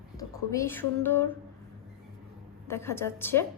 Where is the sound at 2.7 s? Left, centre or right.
Centre.